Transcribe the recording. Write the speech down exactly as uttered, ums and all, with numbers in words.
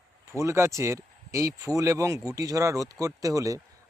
ফুল গাছের এই ফুল এবং গুটি ঝরা রোধ করতে হলে।